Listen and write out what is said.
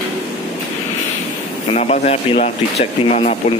Kenapa saya bilang dicek dimanapun?